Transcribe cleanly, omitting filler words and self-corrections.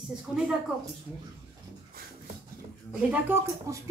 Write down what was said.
Est-ce qu'on est d'accord? On est d'accord qu'on se